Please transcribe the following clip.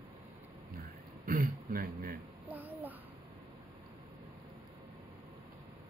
ない。ないね。ないね。